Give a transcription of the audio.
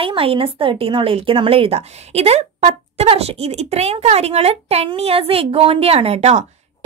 Minus 30 എന്നുള്ളതിലേക്ക് നമ്മൾ എഴുതാം. ഇത് 10 വർഷം, ഇത്രയും കാര്യങ്ങൾ 10 ഇയേഴ്സ് എഗോന്റെ ആണ് കേട്ടോ.